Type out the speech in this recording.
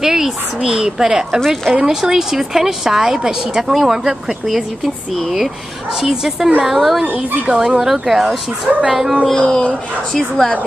Very sweet, but initially she was kind of shy, but she definitely warmed up quickly, as you can see. She's just a mellow and easygoing little girl. She's friendly, she's loving.